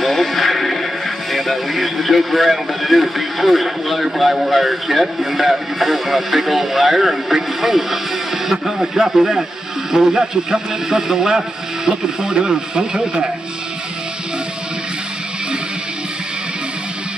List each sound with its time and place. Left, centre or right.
0.0 s music: centre
1.3 s a man's voice: centre